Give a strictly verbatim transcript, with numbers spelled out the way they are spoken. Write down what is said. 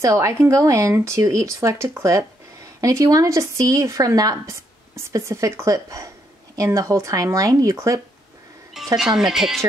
So I can go into each selected clip, and if you want to just see from that specific clip in the whole timeline, you clip, touch on the picture.